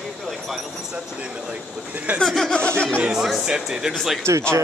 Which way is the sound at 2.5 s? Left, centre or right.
Centre.